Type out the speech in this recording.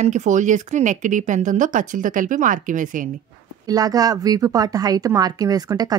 దానికి ఫోల్డ్ చేసుకుని neck deep ఎంత ఉందో ఖర్చులతో కలిపి మార్కింగ్ వేసేయండి. ఇలాగా వీపు part height marking వేసుకుంటే.